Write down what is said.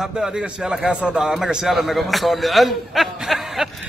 Hadday adiga sheela kaa soo dhaco, annaga sheela nagama soo dhicin.